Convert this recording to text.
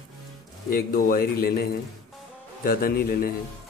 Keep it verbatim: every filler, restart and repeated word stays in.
एक दो वायर ही लेने हैं, ज़्यादा नहीं लेने हैं।